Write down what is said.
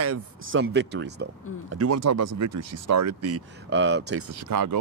Have some victories, though. I do want to talk about some victories. She started the Taste of Chicago.